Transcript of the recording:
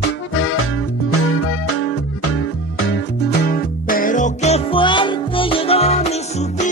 Pero qué fuerte llegó mi.